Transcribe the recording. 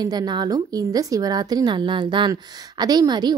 இந்த நாளும் இந்த சிவராத்திரி நன்னாள் தான். அதே மாதிரி.